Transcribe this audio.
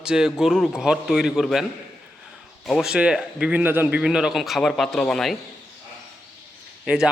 হচ্ছে গরুর ঘর তৈরি করবেন, অবশ্যই বিভিন্ন জন বিভিন্ন রকম খাবার পাত্র বানায়। এই যে।